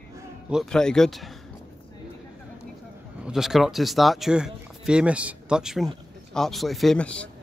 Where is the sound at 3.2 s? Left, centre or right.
Centre.